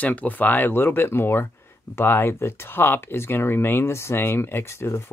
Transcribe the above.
Simplify a little bit more by the top is going to remain the same, x to the